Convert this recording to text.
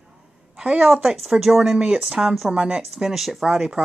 Hey y'all, thanks for joining me. It's time for my next Finish It Friday project.